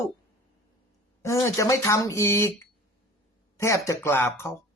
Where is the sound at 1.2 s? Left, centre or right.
Centre.